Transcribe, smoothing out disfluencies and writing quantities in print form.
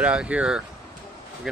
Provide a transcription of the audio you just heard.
Out here, we're